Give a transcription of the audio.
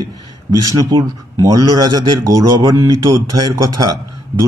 বিষ্ণুপুর মল্ল রাজাদের গৌরবান্বিত অধ্যায়ের কথা।